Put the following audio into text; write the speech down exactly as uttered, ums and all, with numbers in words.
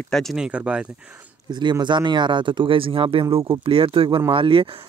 Touch नहीं कर पाए थे, इसलिए मज़ा नहीं आ रहा था। तो गाइस यहाँ पे हम लोग को प्लेयर तो एक बार मार लिए।